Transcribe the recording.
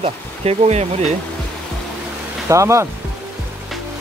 계곡의 물이. 다만.